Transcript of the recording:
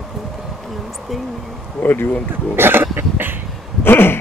I'm staying here. Where do you want to go?